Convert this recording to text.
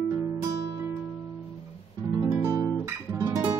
(no speech)